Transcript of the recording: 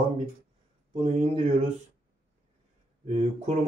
Bit. Bunu indiriyoruz. Kuruma.